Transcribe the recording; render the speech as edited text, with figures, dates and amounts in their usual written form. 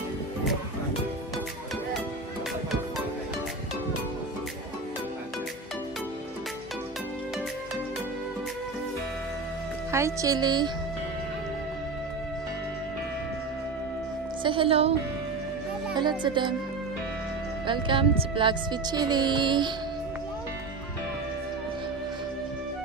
Hi, Chili. Say hello. Hello to them. Welcome to Vlogs with Chili.